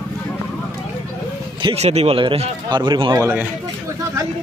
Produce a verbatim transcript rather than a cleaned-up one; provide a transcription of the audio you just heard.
ঠিকছে দিব লাগে ৰে, হাত ভৰি ভঙাব লাগে।